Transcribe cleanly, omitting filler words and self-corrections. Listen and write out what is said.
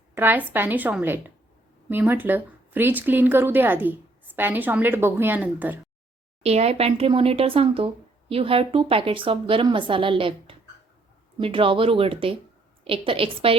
Try Spanish omelette." मी म्हटलं, fridge clean करू दे आधी, स्पॅनिश ऑमलेट बघूया नंतर. AI pantry monitor सांगतो, "You have two packets of garam masala left." Me drawer उघडते. एकतर एक्सपायरी.